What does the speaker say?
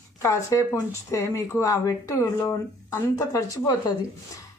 కాసేపు ఉంచితే మీకు ఆ వెట్టులో అంతా తడిచిపోతుంది.